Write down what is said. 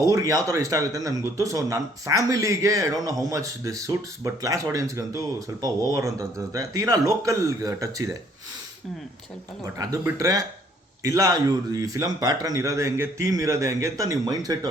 ಅವ್ರಿಗೆ ಯಾವ ಥರ ಇಷ್ಟ ಆಗುತ್ತೆ ಅಂತ ನನಗೆ ಗೊತ್ತು. ಸೊ ನನ್ನ ಫ್ಯಾಮಿಲಿಗೆ I don't know how much this suits, but class ಆಡಿಯನ್ಸ್ಗಂತೂ ಸ್ವಲ್ಪ ಓವರ್ ಅಂತ ಅನ್ಸುತ್ತೆ. ತೀರಾ ಲೋಕಲ್ ಟಚ್ ಇದೆ. ಸ್ವಲ್ಪ. ಬಟ್ ಅದು ಬಿಟ್ಟರೆ ಇಲ್ಲ, ಇವ್ರು ಈ ಫಿಲಮ್ ಪ್ಯಾಟ್ರನ್ ಇರೋದೇ ಹಂಗೆ, ಥೀಮ್ ಇರೋದೇ ಹಂಗೆ ಅಂತ ನೀವು ಮೈಂಡ್ ಸೆಟ್.